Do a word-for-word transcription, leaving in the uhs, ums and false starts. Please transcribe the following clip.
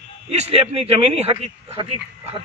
इसलिए अपनी ज़मीनी हकीकत।